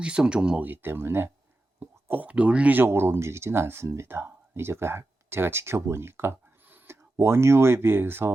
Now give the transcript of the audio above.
투기성 종목이기 때문에 꼭 논리적으로 움직이지는 않습니다. 이제 제가 지켜보니까 원유에 비해서